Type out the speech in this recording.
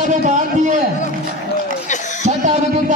बांध दिए छठा विकेट।